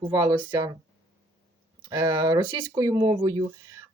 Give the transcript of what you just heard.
Відбувалося російською мовою.